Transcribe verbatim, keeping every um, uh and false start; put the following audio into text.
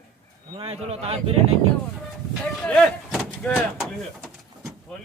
હમણાં થોડો તાર ભરી નાખ્યો.